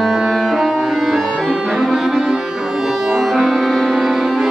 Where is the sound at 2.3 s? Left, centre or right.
Centre.